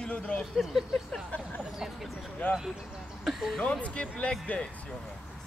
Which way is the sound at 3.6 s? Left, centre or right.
Left.